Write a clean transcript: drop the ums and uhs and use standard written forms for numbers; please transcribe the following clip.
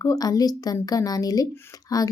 ಅಲ್ಲಿ ತನಕ ನಾನಿಲ್ಲಿ ಹಾಗೆ.